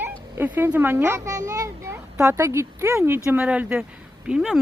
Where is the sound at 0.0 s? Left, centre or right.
Right.